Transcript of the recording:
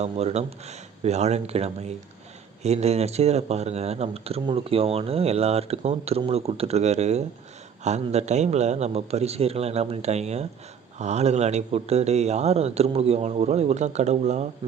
வருடம் வியாழக்கிழமை. இந்த நட்சத்திரம் பாருங்கள், நம்ம திருமுழுக்கு யோவானு எல்லாத்துக்கும் திருமுழுக்கு கொடுத்துட்ருக்காரு. அந்த டைமில் நம்ம பரிசேயர்கள்லாம் என்ன பண்ணிட்டாங்க, ஆளுகளை அனுப்பிவிட்டு, டேய் யார் அந்த திருமுழுக்கு யோவான், ஒரு வேளை இவர் தான் கடவுளா?